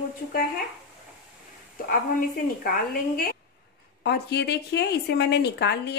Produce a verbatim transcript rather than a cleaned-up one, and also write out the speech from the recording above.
हो चुका है, तो अब हम इसे निकाल लेंगे। और ये देखिए, इसे मैंने निकाल लिया।